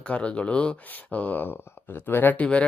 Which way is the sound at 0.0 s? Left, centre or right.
Centre.